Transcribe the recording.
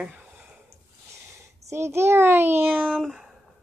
See, there I am.